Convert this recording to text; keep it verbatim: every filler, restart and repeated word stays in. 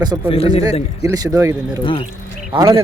ಸ್ವಲ್ಪ ಗಲೀಜಿದೆ, ಇಲ್ಲಿ ಶುದ್ಧವಾಗಿದೆ ನೀರು. ಆಳನೇ.